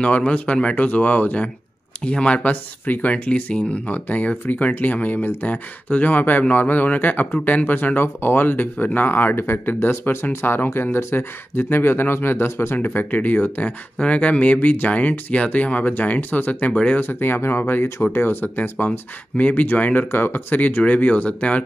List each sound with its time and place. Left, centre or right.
0.0 s speech: left
12.8 s speech: left
18.9 s speech: left